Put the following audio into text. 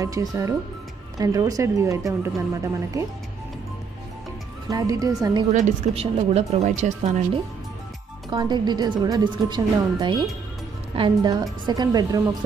చేశారు. And road side view అయితే ఉంటుందన్నమాట మనకి. ఫ్లాట్ డీటెయిల్స్ అన్నీ కూడా డిస్క్రిప్షన్లో కూడా ప్రొవైడ్ చేస్తానండి. కాంటాక్ట్ డీటెయిల్స్ కూడా డిస్క్రిప్షన్లో ఉంటాయి. And second bedroom ఒకసారి.